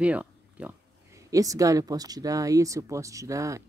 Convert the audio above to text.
Vê, ó, aqui, ó. Esse galho eu posso tirar, esse eu posso tirar.